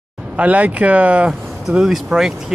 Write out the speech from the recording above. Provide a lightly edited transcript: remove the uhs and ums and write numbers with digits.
I like to do this project.